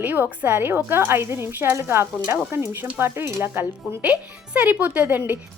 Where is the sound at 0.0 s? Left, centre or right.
Right.